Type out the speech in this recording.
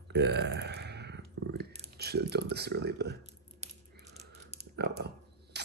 Yeah, we should have done this early, but oh well.